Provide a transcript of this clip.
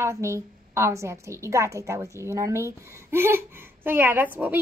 With me, obviously you gotta take that with you, you know what I mean? So yeah, that's what we